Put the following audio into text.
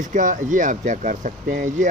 इसका ये आप चेक कर सकते हैं। ये।